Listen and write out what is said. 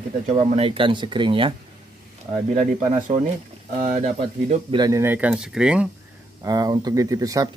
Kita coba menaikkan sekring ya. Bila di Panasonic dapat hidup bila dinaikkan sekring. Untuk di TV Sharp.